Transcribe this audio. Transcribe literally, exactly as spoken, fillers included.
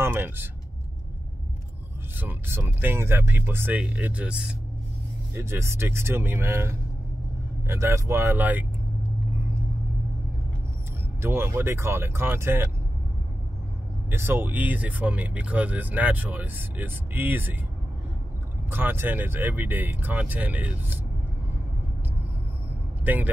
Comments, some some things that people say, it just it just sticks to me, man. And that's why I like doing what they call it, content. It's so easy for me because it's natural. It's it's easy. Content is every day. Content is things.